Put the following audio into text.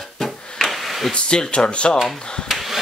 It still turns on.